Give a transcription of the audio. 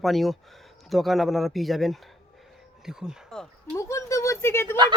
পানীয় দোকান আপনারা পেয়ে যাবেন। দেখুন। মুকুন্দপুর থেকে তোমার।